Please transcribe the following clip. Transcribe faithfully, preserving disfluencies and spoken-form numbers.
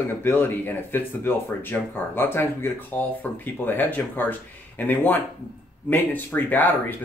Ability, and it fits the bill for a jump car. A lot of times we get a call from people that have jump cars and they want maintenance-free batteries, but